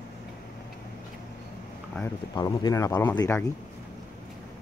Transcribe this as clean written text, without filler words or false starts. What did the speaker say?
A ver, el palomo tiene la paloma tirada aquí.